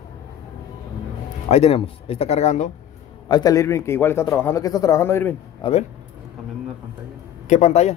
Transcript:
Ahí tenemos, ahí está cargando. Ahí está el Irving que igual está trabajando. ¿Qué estás trabajando, Irving? A ver. Cambiando una pantalla. ¿Qué pantalla?